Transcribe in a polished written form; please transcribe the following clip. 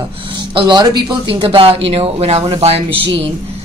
A lot of people think about, you know, when I want to buy a machine,